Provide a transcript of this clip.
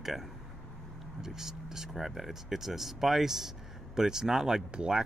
How do you describe that? It's a spice, but it's not like black.